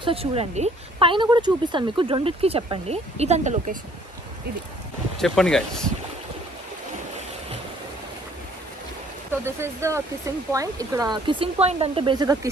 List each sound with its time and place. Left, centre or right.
0.0 s speech: right
5.2 s speech: centre
9.4 s speech: centre